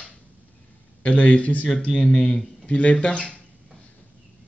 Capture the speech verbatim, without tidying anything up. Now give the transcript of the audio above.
El edificio tiene pileta.